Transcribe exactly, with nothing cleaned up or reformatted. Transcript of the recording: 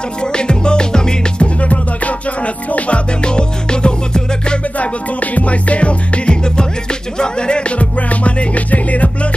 I'm twerking them bowls. I'm hitting switches around the club trying to scope out them hoes. Pulled over to the curb as I was bumping my sound. Did hit the fucking switch and drop that ass to the ground. My nigga Jay lit a blunt.